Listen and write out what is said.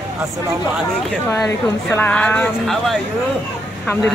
Assalamu alaikum. Wa alaikum salam. How are you?